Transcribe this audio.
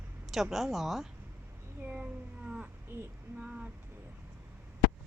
จบแล้วเหรอ ยังอีกหน้าเดียว